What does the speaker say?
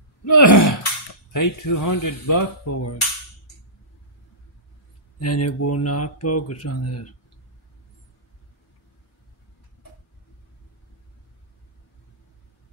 Paid $200 for it, and it will not focus on this.